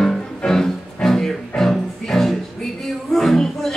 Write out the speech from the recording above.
Scary double features. We'd be rooting for the